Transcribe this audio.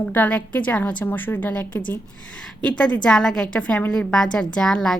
ডাল 1 কেজি আর হচ্ছে মসুর ডাল 1 কেজি ইত্যাদি যা লাগে, একটা ফ্যামিলির বাজার যা লাগে।